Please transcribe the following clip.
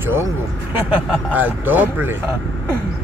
Chongo. Al doble.